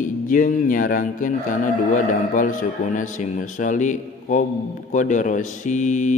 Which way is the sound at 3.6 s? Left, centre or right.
Left.